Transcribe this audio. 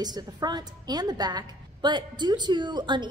At the front and the back, but due to